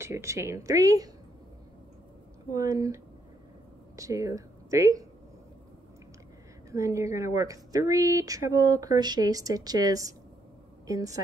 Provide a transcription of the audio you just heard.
To chain 3, 1, 2, 3, and then you're going to work 3 treble crochet stitches inside.